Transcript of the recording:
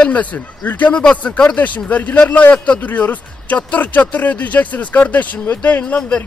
Gelmesin. Ülkemi bassın kardeşim. Vergilerle ayakta duruyoruz. Çatır çatır ödeyeceksiniz kardeşim. Ödeyin lan vergi.